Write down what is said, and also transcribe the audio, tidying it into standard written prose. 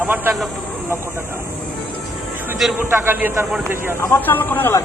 আবার 4 লক্ষ টাকা সুদের উপর টাকা নিয়ে তারপরে দেশে আবার 4 লক্ষ টাকা লাগে।